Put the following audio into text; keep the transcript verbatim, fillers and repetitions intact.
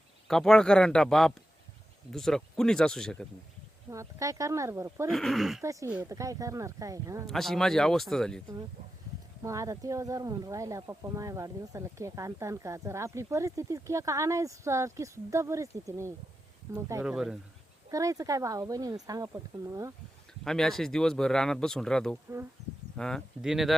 कपाळकरांचा बाप दुसरा कुणीच असू शकत नाही. मग आता काय करणार बरं, परिस्थिती तशी आहे तर काय करणार काय हं? अशी माझी अवस्था झाली होती. हं. मग आता ते जर म्हणून राहिला पप्पा माझ्या वाढदिवसाला केक आणतान का, जर आपली परिस्थिती केक आणायसारखी सुद्धा परिस्थिती नाही, मग काय बरोबर आहे. करायचं काय भावा बहिणी सांगा पटकन मग. आम्ही असेच दिवसभर रानात बसून राहतो. हं. हा देणेदार.